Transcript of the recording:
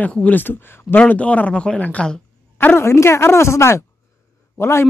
Inaan ku guuleysto Ballon d'Or rabaa kale inaan qaado. Ninkaan Arnold saas dhahayo wallahi.